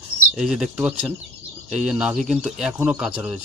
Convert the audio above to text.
এই যে দেখতে পাচ্ছেন, এই যে নাভি কিন্তু এখনও কাঁচা রয়েছে।